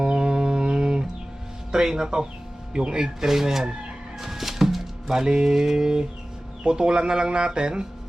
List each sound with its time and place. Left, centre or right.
0.0 s music: right
1.7 s speech: centre
4.2 s music: centre
5.2 s speech: centre